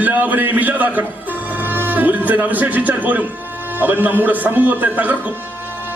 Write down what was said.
എല്ലാവരെയും ഇല്ലാതാക്കണം. ഒരുത്തൻ അവശേഷിച്ചാൽ പോലും അവൻ നമ്മുടെ സമൂഹത്തെ തകർക്കും.